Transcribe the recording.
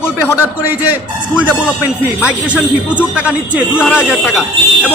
প্রকল্পে হঠাৎ করে এই যে school development fee, migration fee প্রচুর টাকা নিচ্ছে, 2-2.5 হাজার টাকা। এবং